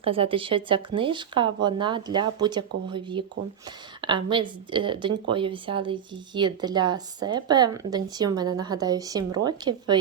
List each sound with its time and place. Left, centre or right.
0.0 s speech: centre